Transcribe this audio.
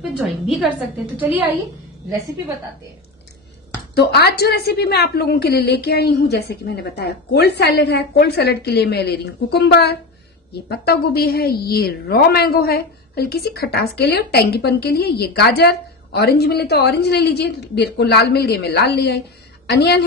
पे ज्वाइन भी कर सकते हैं। तो चलिए आइए रेसिपी बताते हैं। तो आज जो रेसिपी मैं आप लोगों के लिए लेके आई हूँ, जैसे कि मैंने बताया कोल्ड सैलेड है। कोल्ड सैलेड के लिए मैं ले रही हूँ कुकुम्बर, ये पत्ता गोभी है, ये रॉ मैंगो है हल्की सी खटास के लिए और टैंगीपन के लिए, ये गाजर, ऑरेंज मिले तो ऑरेंज ले लीजिए, मेरे को लाल मिल गई मैं लाल ले आई, अनियन।